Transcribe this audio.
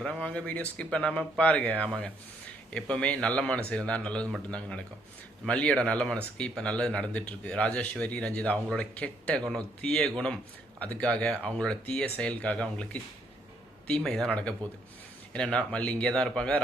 வாங்க video skip பண்ணாமல் பாருங்க. ஆமாங்க, எப்போவுமே நல்ல மனசு இருந்தால் நல்லது மட்டும்தாங்க நடக்கும். மல்லியோட நல்ல மனசுக்கு இப்போ நல்லது நடந்துட்டுருக்கு. ராஜேஸ்வரி, ரஞ்சிதா அவங்களோட கெட்ட குணம், தீய குணம், அதுக்காக அவங்களோட தீய செயலுக்காக அவங்களுக்கு தீமை தான் நடக்க போகுது. என்னென்னா மல்லி இங்கே தான் இருப்பாங்க.